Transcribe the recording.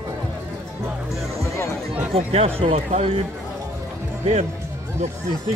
Oko kešola stavi mi dok si.